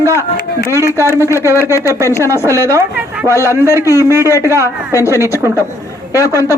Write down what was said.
బీడీ కార్మికులకు ఎవరికైతే పెన్షన్ వస్తలేదో వాళ్ళందరికీ ఇమీడియట్ గా పెన్షన్ ఇచ్చుకుంటాం. ఇక కొంత.